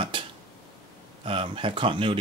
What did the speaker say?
have continuity.